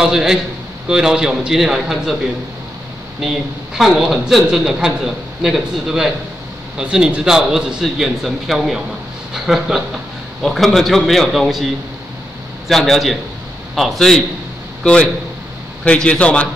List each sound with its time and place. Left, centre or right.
0.0 s a man's voice: centre
3.2 s a man's voice: centre